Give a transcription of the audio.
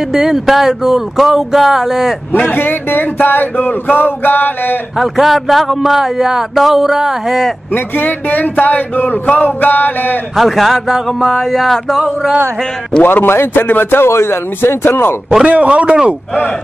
Dhintay dhulkow gaale. Ninkii dhintay dhulkow gaale. Halkaa dhaqmaya dhowraahe. Ninkii dhintay dhulkow gaale. Halkaa dhaqmaya dhowraahe. War ma inta dhimata oydan mise inta nool? Warniyow qawdhanow.